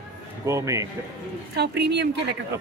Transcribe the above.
කො මේක? තව ප්‍රීමියම් කියලා එකක්.